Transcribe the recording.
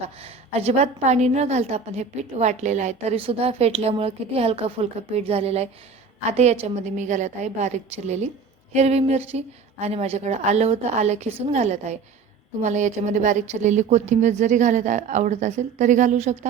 अजिबात पाणी न घालता आपण हे पीठ वाटलेलं आहे, तरीसुद्धा फेटल्यामुळं किती हलकं फुलकं पीठ झालेलं आहे. आता याच्यामध्ये मी घालत आहे बारीक चिरलेली हिरवी मिरची आणि माझ्याकडं आलं होतं, आलं खिसून घालत आहे. तुम्हाला याच्यामध्ये बारीक चिरलेली कोथिंबीर जरी घालत आवडत असेल तरी घालू शकता.